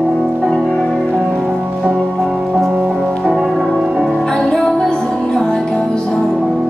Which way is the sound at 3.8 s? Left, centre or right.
Centre.